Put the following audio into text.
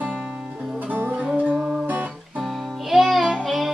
Ooh, yeah.